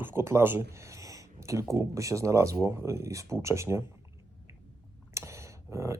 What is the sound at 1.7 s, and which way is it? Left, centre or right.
Speech, right.